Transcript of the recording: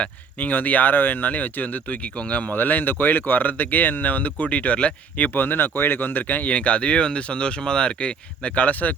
நீங்கள் வந்து யாரை வேணாலும் வச்சு வந்து தூக்கிக்கோங்க. முதல்ல இந்த கோயிலுக்கு வர்றதுக்கே என்னை வந்து கூட்டிகிட்டு வரல. இப்போ வந்து நான் கோயிலுக்கு வந்திருக்கேன். எனக்கு அதுவே வந்து சந்தோஷமாக தான் இருக்குது. இந்த கலச.